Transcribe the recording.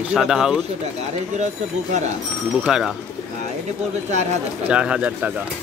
সাদা হাউস। টাকা। আর এই জোড়া হচ্ছে বুখারা। বুখারা। হ্যাঁ, এটা পড়বে 4000 টাকা। 4000 টাকা।